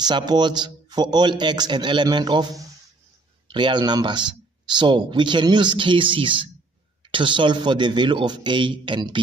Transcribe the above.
Supports for all x an element of real numbers. So we can use cases to solve for the value of a and b.